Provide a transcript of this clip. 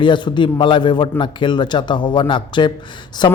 સુધી મલાઈ વહીવટના ખેલ રચાતા હોવાના આક્ષેપ.